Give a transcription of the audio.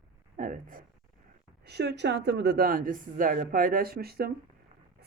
Evet. Şu çantamı da daha önce sizlerle paylaşmıştım.